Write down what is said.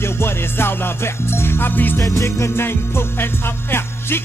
You what it's all about. I beat that nigga named Pooh and I'm out.